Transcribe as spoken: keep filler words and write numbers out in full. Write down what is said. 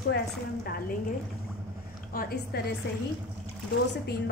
तो ऐसे हम डालेंगे और इस तरह से ही दो से तीन।